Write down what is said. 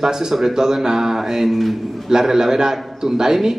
Espacio, sobre todo en la relavera Tundaimi.